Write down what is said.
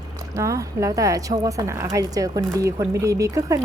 เนาะแล้วแต่โชควาสนาใครจะเจอคนดีคนไม่ดีบีก็เคย